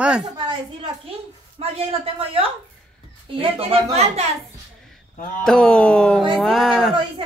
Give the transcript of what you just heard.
Eso para decirlo aquí. Más bien lo tengo yo. Y él tiene faldas. Toma. Pues sí, lo dice.